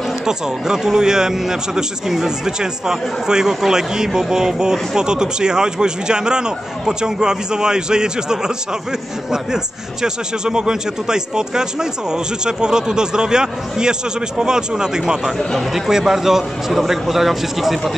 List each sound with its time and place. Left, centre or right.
0.3 s speech: centre
10.0 s speech: centre